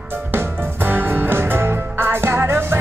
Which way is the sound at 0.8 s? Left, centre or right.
Right.